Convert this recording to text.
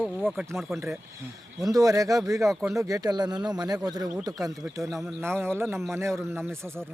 ಹೂವು ಕಟ್ ಮಾಡ್ಕೊಂಡ್ರಿ. 1:30ಗೆ ಬೀಗ ಹಾಕ್ಕೊಂಡು ಗೇಟೆಲ್ಲನೂ ಮನೆಗೆ ಹೋದ್ರೆ ಊಟಕ್ಕೆ ಅಂದ್ಬಿಟ್ಟು ನಾವೆಲ್ಲ ನಮ್ಮ ಮನೆಯವರು, ನಮ್ಮ ಮಿಸ್ಸಸ್ ಅವರು.